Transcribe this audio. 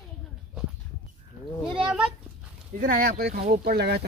ये अहमद इधर आए, आपको दिखाऊं, वो ऊपर लगा।